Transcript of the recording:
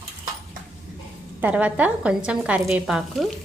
తర్వాత కొంచెం కరివేపాకు.